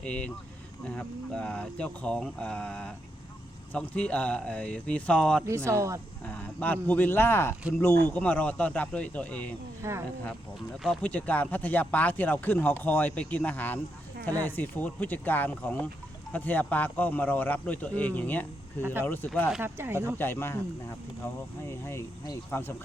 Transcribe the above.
เองนะครับ เจ้าของ ท้องที่ รีสอร์ท รีสอร์ท นะบ้านพูลวิลล่าคุณบลูก็มารอต้อนรับด้วยตัวเอง ค่ะ นะครับผมแล้วก็ผู้จัดการพัทยาปาร์คที่เราขึ้นหอคอยไปกินอาหารทะเลซีฟู้ดผู้จัดการของพัทยาปาร์คก็มารอรับด้วยตัวเองอย่างเงี้ยคือเรารู้สึกว่า ประทับใจ ประทับใจมากนะครับที่เขาให้ความสำคัญ